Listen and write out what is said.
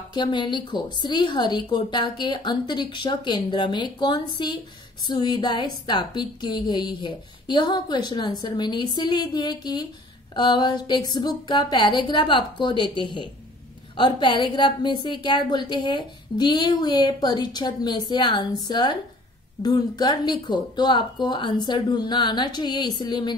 वाक्य में लिखो। श्रीहरिकोटा के अंतरिक्ष केंद्र में कौन सी सुविधाएं स्थापित की गई है? यह क्वेश्चन आंसर मैंने इसीलिए दिए कि टेक्स्ट बुक का पैराग्राफ आपको देते हैं और पैराग्राफ में से क्या बोलते हैं, दिए हुए परिच्छेद में से आंसर ढूंढकर लिखो, तो आपको आंसर ढूंढना आना चाहिए, इसलिए मैंने।